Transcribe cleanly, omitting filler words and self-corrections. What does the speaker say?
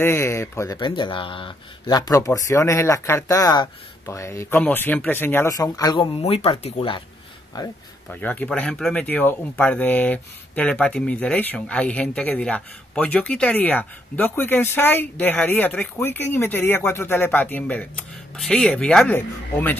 Pues depende, las proporciones en las cartas, pues como siempre señalo, son algo muy particular, ¿vale? Pues yo aquí, por ejemplo, he metido un par de Telepathic Misdirection. Hay gente que dirá, pues yo quitaría dos Quicken Sight, dejaría tres Quicken y metería cuatro Telepathic en vez de... Pues sí, es viable. O metería